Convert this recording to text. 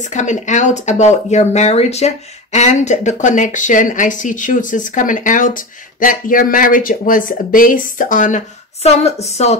Coming out about your marriage and the connection. I see truths is coming out that your marriage was based on some sort.